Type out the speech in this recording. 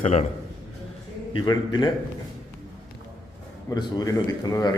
സ്ഥലമാണ്. ഇതിനെ ഒരു സൂര്യൻ ഉദിക്കുന്നത്.